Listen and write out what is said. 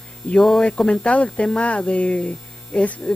Yo he comentado el tema de, es